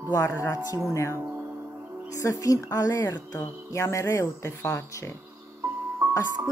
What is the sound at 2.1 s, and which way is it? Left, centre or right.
Speech, left.